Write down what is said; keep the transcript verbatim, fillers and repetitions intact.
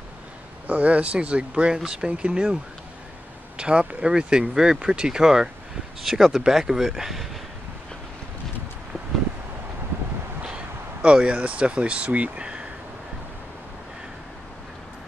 Oh yeah, this thing's like brand spanking new. Top, everything. Very pretty car. Let's check out the back of it. Oh yeah, that's definitely sweet.